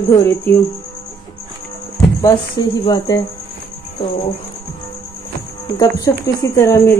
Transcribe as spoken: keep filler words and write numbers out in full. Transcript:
धो लेती हूँ, बस यही बात है। तो गपशप इसी तरह मेरी।